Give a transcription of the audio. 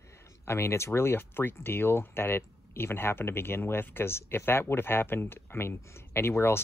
I mean, it's really a freak deal that it even happened to begin with, because if that would have happened, I mean, anywhere else